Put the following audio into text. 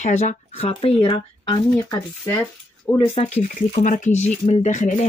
حاجة خطيرة انيقه بزاف. و le sac كيف قلت لكم راه كيجي من الداخل على.